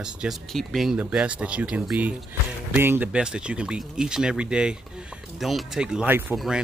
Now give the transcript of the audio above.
Just keep being the best that you can be, being the best that you can be each and every day. Don't take life for granted.